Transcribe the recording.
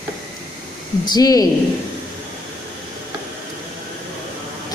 J.